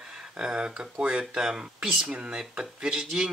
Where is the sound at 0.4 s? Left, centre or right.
Centre.